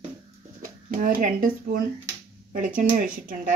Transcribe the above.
ഞാൻ ഒരു 2 സ്പൂൺ വെളിച്ചെണ്ണ ഒഴിച്ചിട്ടുണ്ട്.